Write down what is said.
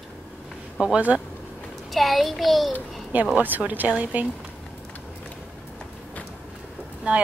What was it? Jelly bean. Yeah, but what sort of jelly bean? Now.